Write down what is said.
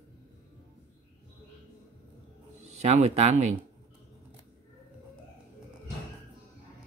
68.000.